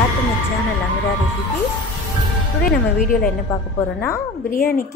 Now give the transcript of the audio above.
Back to my channel Amirha recipes. Today நம்ம வீடியோவில் என்ன பார்க்க போகிறோன்னா, பிரியாணிக்கு